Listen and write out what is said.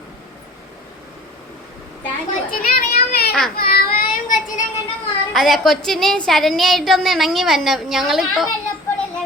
കൊച്ചിനെ അറിയാൻ മേല. പാവായും കൊച്ചിനെ കണ്ട മാറി. അതെ, കൊച്ചിന് ശരണ്യായിട്ടൊന്ന് ഇണങ്ങി വന്ന ഞങ്ങളിപ്പോ. വല്ലപ്പോഴല്ലേ.